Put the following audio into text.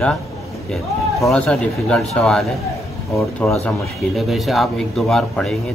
कहते हैं। थोड़ा सा डिफ़िकल्ट सवाल है और थोड़ा सा मुश्किल है, तो इसे आप एक दो बार पढ़ेंगे।